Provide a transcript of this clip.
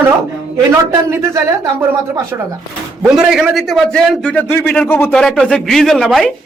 এই নটটা নিতে চাইলে দাম পড়বে মাত্র 500 টাকা। বন্ধুরা, এখানে দেখতে পাচ্ছেন দুইটা দুই বিটের কবুতর, একটা হচ্ছে গ্রিজেল না ভাই?